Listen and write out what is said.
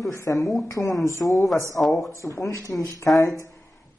Durch Vermutungen und so, was auch zur Unstimmigkeit.